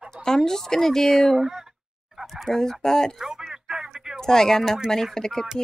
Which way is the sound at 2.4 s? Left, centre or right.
Centre.